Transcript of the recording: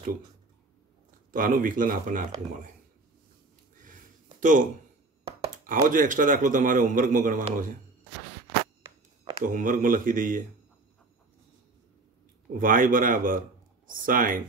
Two. તો આનું વિકલન આપણને આટલું મળે. તો આવો જો એક્સ્ટ્રા દાખલો તમારે હોમવર્કમાં ગણવાનો છે, તો હોમવર્કમાં લખી દઈએ, વાય બરાબર સાઇન.